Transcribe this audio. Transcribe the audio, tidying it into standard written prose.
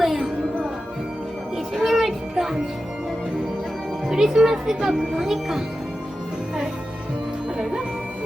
예수님을 대표하네. 크리스마스가 그러니까.